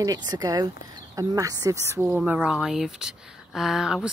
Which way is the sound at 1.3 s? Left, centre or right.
Right.